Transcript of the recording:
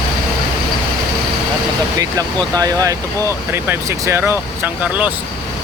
At mag-update lang po tayo ha. Ito po, 3560 San Carlos.